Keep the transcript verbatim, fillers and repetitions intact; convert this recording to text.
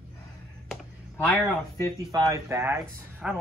Probably around fifty-five bags. I don't